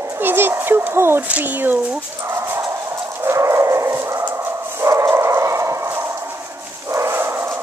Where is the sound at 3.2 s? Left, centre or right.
Right.